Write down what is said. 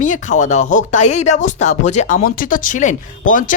খাওয়া দাওয়া হোক, তাই এই ব্যবস্থা। ভোজে আমন্ত্রিত ছিলেন পঞ্চায়েত।